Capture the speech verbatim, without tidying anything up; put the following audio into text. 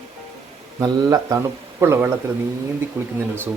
നല്ല തണുപ്പുള്ള വെള്ളത്തിൽ നീന്തി കുളിക്കുന്നതിനൊരു സുഖം.